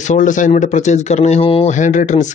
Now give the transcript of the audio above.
Sold assignment purchase करने हो, hand written.